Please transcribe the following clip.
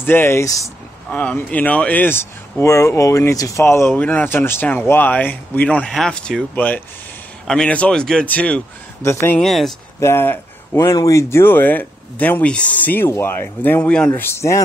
Days, is what we need to follow. We don't have to understand why. We don't have to, but I mean, it's always good too. The thing is that when we do it, then we see why. Then we understand.